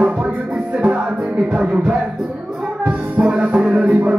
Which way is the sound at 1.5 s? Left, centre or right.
Right.